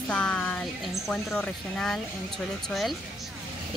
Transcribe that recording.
Al encuentro regional en Choele Choel.